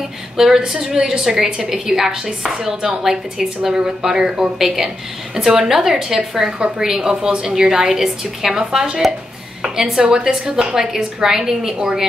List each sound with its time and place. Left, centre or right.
0.4 s a woman's voice: centre
9.9 s a woman's voice: centre